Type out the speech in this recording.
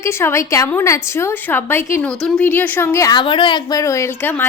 সবাই কেমন আছো? সবাইকে নতুন ভিডিওর সঙ্গে আবারও একবার welcome.